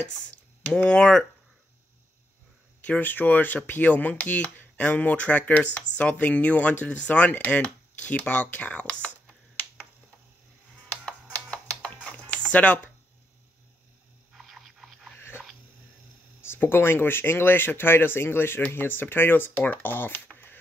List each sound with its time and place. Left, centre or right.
0.7 s speech: left
2.8 s speech: left
11.5 s a sound: left
12.1 s music: left
12.5 s speech: left
14.3 s a sound: centre
15.1 s dog: left
16.3 s speech: left